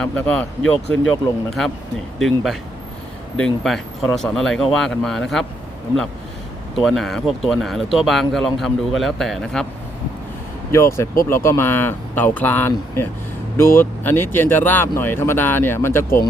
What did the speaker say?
แล้วก็โยกขึ้นโยกลงนะครับนี่ดึงไป ดึงไปคอรสอนอะไรก็ว่ากันมานะครับสำหรับ ตัวหนาพวกตัวหนาหรือตัวบางจะลองทำดูก็แล้วแต่นะครับ โยกเสร็จปุ๊บเราก็มาเต่าคลานเนี่ยดูอันนี้เจียนจะราบหน่อยธรรมดาเนี่ยมันจะโก่ง